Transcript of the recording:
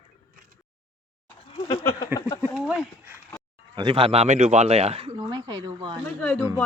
โอ้ย ที่ผ่านมาไม่ดูบอลเลยเหรอ หนูไม่เคยดูบอล ไม่เคยดูบอล